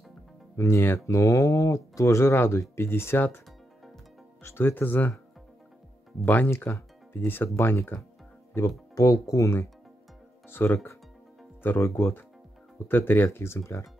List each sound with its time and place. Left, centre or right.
0.6 s speech: left
2.3 s speech: left
4.6 s speech: left
6.2 s speech: left
8.9 s speech: left
10.5 s speech: left